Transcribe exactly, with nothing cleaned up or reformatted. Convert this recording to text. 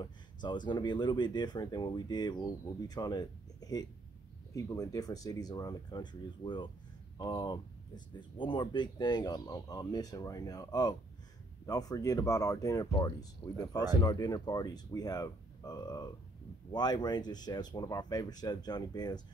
So it's gonna be a little bit different than what we did. We'll, we'll be trying to hit people in different cities around the country as well. Um, there's, there's one more big thing I'm, I'm, I'm missing right now. Oh, don't forget about our dinner parties. We've been posting That's right. our dinner parties. We have a, a wide range of chefs. One of our favorite chefs, Johnny Benz.